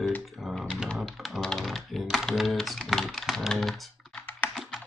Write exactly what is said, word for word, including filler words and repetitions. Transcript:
Uh, map uh, int width, int height.